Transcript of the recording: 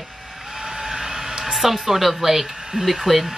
Some sort of like liquid.